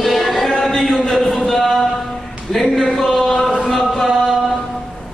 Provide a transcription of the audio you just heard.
페랑디 연대로소다 랭맥과 흑막과.